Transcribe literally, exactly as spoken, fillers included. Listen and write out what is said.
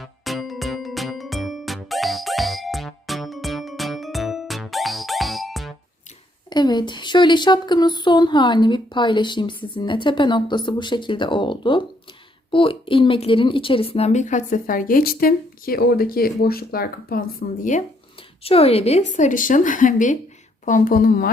Evet, şöyle şapkamın son halini bir paylaşayım sizinle. Tepe noktası bu şekilde oldu. Bu ilmeklerin içerisinden birkaç sefer geçtim ki oradaki boşluklar kapansın diye. Şöyle bir sarışın bir pomponum var.